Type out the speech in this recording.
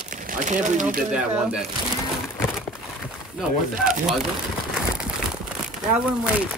I can't believe you did that one day. No, what's that puzzle? That one, wait.